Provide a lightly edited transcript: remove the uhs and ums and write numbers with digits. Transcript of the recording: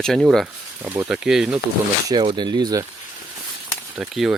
Качанюра або такий, ну тут воно ще один лізе. Такі.